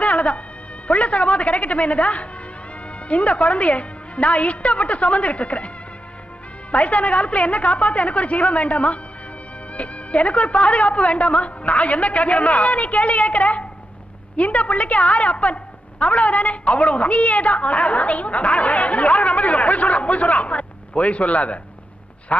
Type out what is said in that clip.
அதனாலதான் புள்ள சகமாவது கிடைக்கட்டுமே என்னதான் இந்த குழந்தைய நான் இஷ்டப்பட்டு சுமந்துகிட்டு இருக்கிறேன். வயசான காலத்துல என்ன காப்பாத்த எனக்கு ஒரு ஜீவன் வேண்டாமா? எனக்கு ஒரு பாதுகாப்பு வேண்டாமா? நான் என்ன கேட்கிறேன்னா, நீ கேள்வி கேட்கிற? இந்த புள்ளைக்கு ஆறு அப்பன், அவ்வளவுதானே? அவ்வளவுதான். நீயேதான். போய் சொல்றா, போய் சொல்றா. பொய் சொல்லாத.